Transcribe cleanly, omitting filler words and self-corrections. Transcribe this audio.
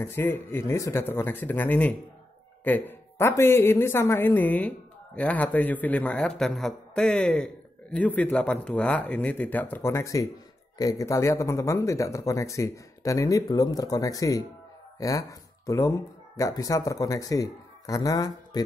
Ini sudah terkoneksi dengan ini. Oke, tapi ini sama ini ya, HT-UV5R dan HT-UV82 ini tidak terkoneksi. Oke, kita lihat teman-teman, tidak terkoneksi dan ini belum terkoneksi ya, belum, nggak bisa terkoneksi karena